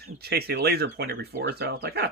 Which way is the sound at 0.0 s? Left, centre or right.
Right.